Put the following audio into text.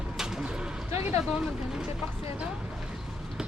저기다 넣으면 되는데 박스에다.